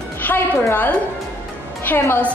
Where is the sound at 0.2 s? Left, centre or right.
Left.